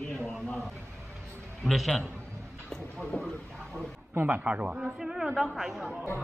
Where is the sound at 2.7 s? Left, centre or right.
Centre.